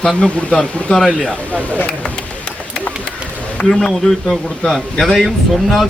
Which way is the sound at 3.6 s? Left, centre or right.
Centre.